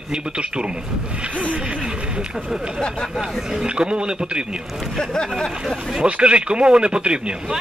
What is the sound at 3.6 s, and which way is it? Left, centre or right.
Speech, right.